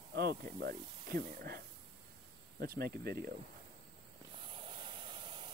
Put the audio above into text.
Okay, buddy, come here. Let's make a video.